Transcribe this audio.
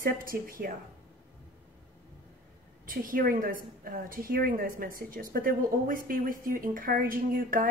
Receptive here to hearing those messages, but they will always be with you, encouraging you,